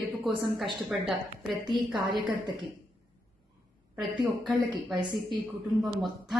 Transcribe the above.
గెలుపు కోసం కష్టపడ్డ ప్రతి కార్యకర్తకి, ప్రతి ఒక్కళ్ళకి, వైసీపీ కుటుంబం మొత్తానికి.